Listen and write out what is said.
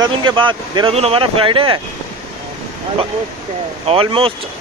देहरादून के बाद, देहरादून हमारा फ्राइडे है ऑलमोस्ट।